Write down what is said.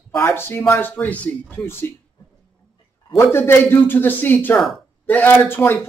5C minus 3C, 2C. What did they do to the C term? They added 24.